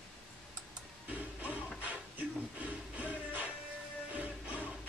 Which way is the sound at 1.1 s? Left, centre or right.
Right.